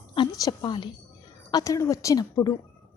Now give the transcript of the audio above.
అని చెప్పాలి. అతడు వచ్చినప్పుడు.